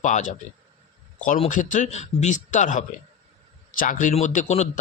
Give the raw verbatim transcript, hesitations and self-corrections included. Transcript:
পাওয়া যাবে। কর্মক্ষেত্রের বিস্তার হবে। চাকরির মধ্যে কোনো।